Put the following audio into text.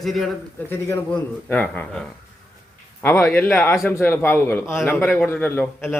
കച്ചേരിക്കാണ് പോകുന്നത്. ആ ആ ആ അപ്പോൾ എല്ലാ ആശംസകളും ഭാവുകളും. നമ്പറെ കൊടുത്തിട്ടല്ലോ. എല്ലാ.